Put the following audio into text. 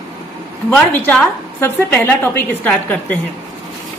वर्ण विचार सबसे पहला टॉपिक स्टार्ट करते हैं।